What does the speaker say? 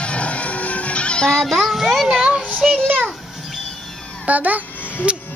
بابا أنا شلة بابا.